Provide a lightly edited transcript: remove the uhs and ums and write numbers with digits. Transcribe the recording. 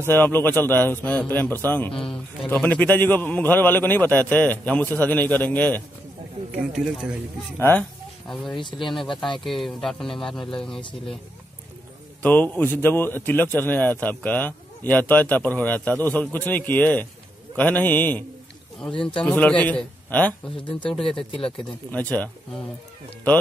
से आप लोग का चल रहा है उसमें प्रेम प्रसंग। तो अपने पिताजी को, घर वाले को नहीं बताए थे कि हम उससे शादी नहीं करेंगे? क्यों तिलक चढ़ाइए किसी? हैं? अब इसलिए नहीं बताएं कि डांटने मारने लगेंगे इसीलिए। तो उस जब वो तिलक चढ़ने आया था आपका या तय पर हो रहा था तो उस वक्त कुछ नहीं किए, कहे नहीं? उस दिन तो हम उठ गए थे। हैं? उस दिन तो उठ गए थे तिलक के दिन। अच्छा। तो।